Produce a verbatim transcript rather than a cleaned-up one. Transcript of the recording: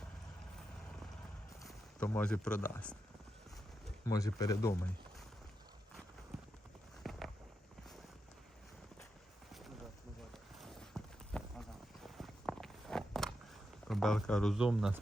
То може продасть. Може передумає. Кобилка розумна.